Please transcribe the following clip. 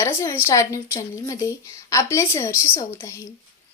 सेवन star news चॅनलमध्ये आपले सहर्ष स्वागत आहे.